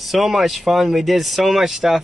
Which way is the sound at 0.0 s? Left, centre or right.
Centre.